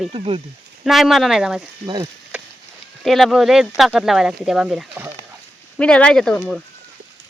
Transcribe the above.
तू बोलते. नाही, मला नाही जमायचं. नाही. त्याला लय ताकद लावायला लागते त्या बांबीला. मी नाही जायचं तर मोर.